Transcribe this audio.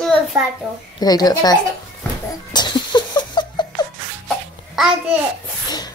Do it first. Okay, do it first. I did.